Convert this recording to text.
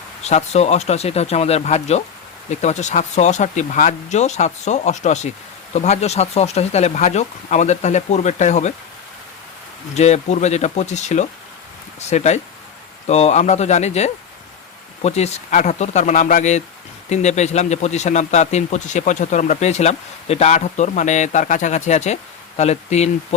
788 এটা হচ্ছে আমাদের ভাজ্য, দেখতে পাচ্ছ 768 ভাজ্য 788। তো ভাজ্য 788, তাহলে ভাজক আমাদের তাহলে পূর্বেরটাই হবে, যে পূর্বে যেটা 25 ছিল সেটাই। তো আমরা তো জানি যে 25 78, তার মানে আমরা আগে 3 দিয়ে পেয়েছিলাম যে 25-এর নামটা 3 25-এ 75 আমরা পেয়েছিলাম, তো এটা 78 মানে তার কাছাকাছি আছে, তাহলে 3।